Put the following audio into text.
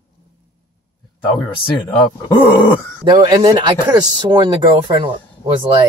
Thought we were suited up. No, and then I could have sworn the girlfriend was like,